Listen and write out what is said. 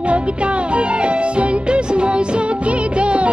वगता संतोष मोसो केदो.